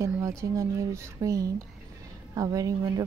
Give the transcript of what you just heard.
And watching on your screen a very wonderful.